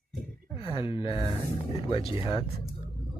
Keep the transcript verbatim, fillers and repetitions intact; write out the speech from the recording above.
الواجهات.